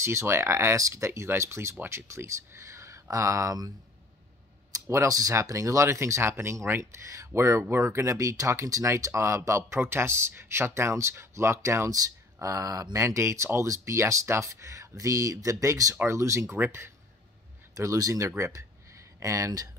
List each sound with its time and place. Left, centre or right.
0.0 s speech: right
5.0 s speech: right
5.3 s speech: right
16.5 s speech: right
17.7 s speech: right
18.4 s a sound: right